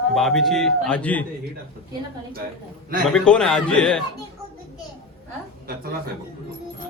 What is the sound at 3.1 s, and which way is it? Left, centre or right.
Speech, centre.